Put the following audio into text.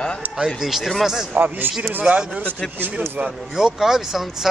Hayır, değiştirmez. Abi hiçbirimiz vermiyoruz ki. Hiçbirimiz vermiyoruz. Yok abi, sen.